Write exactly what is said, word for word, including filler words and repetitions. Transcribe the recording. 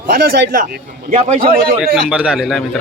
बांधा साईडला, घ्या पैसे मोजून. एक नंबर झालेला आहे मित्रांनो.